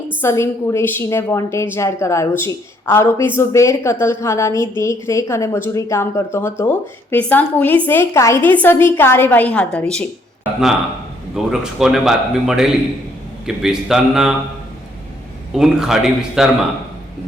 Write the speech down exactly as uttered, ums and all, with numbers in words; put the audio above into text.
Salim કુરેશીને wanted જાહેર કરાયો છે. આરોપી ઝુબેર કતલખાનાની દેખરેખ અને મજૂરી કામ કરતો હતો. ભેસ્તાન પોલીસે કાયદેસરની કાર્યવાહી હાથ ધરી છે. રાતના ગૌરક્ષકોને બાતમી મળેલી કે ભેસ્તાનના ઊન ખાડી વિસ્તારમાં.